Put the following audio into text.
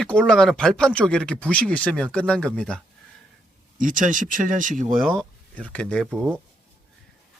올라가는 발판 쪽에 이렇게 부식이 있으면 끝난 겁니다. 2017년식이고요. 이렇게 내부.